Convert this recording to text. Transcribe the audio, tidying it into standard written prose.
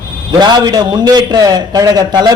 Dravida Munnetra Kazhaga.